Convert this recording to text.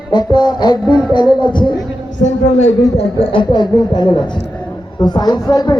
একটা admin panel আছে, central লাইব্রেরিতে একটা অ্যাডমিন প্যানেল আছে। তো সায়েন্স লাইব্রেরি।